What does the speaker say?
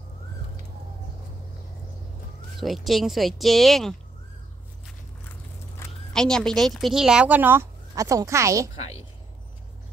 สวยจริง สวยจริง ไอเนี่ยปีที่แล้วก็เนาะอสงไขย ไข่